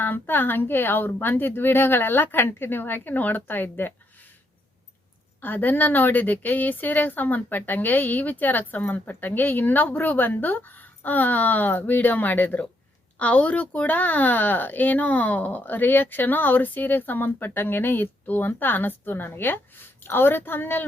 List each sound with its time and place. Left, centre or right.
0.0 s speech: left
5.4 s speech: left